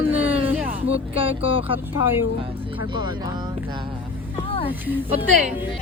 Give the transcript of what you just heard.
오늘 못 갈 것 같아요. 갈 거야, 갈 거야. 어때?